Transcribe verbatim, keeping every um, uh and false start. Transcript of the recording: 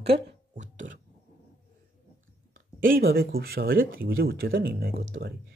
উত্তর। এইভাবে খুব সহজে ত্রিভুজের উচ্চতা নির্ণয় করতে পারি।